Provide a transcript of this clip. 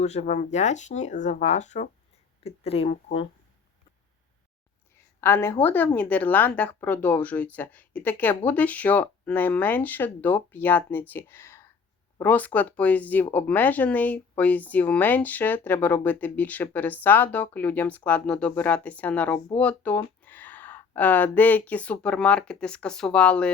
Дуже вам вдячні за вашу підтримку. А негода в Нідерландах продовжується. І таке буде щонайменше до п'ятниці. Розклад поїздів обмежений, поїздів менше, треба робити більше пересадок, людям складно добиратися на роботу. Деякі супермаркети скасували.